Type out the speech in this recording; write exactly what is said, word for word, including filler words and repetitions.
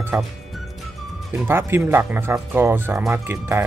ครับ เป็นพระพิมพ์หลักนะครับ ก็สามารถเก็บได้